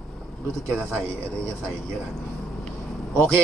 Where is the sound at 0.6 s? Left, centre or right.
Right.